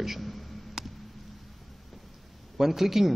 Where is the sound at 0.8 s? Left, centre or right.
Centre.